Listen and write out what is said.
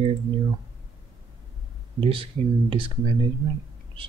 New disk in disk management.